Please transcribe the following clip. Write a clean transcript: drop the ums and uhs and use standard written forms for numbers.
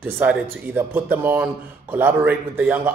Decided to either put them on, collaborate with the younger